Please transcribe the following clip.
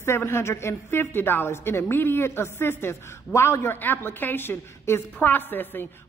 $750 in immediate assistance while your application is processing.